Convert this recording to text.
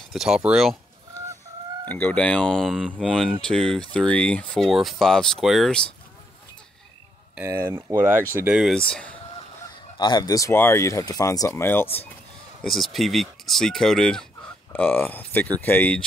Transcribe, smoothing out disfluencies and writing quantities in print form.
The top rail and go down 1, 2, 3, 4, 5 squares. And what I actually do is I have this wire, you'd have to find something else. This is PVC coated, thicker cage.